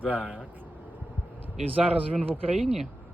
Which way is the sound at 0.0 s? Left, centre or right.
Right.